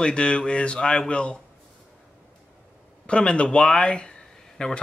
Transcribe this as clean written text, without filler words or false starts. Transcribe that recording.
Do is I will put them in the Y. Now we're